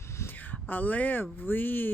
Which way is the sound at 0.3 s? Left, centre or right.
Left.